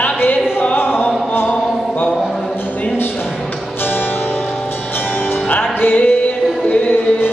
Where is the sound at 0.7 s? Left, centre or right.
Left.